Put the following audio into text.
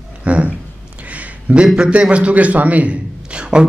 हाँ, वे प्रत्येक वस्तु के स्वामी हैं और।